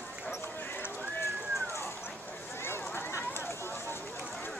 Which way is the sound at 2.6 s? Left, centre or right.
Left.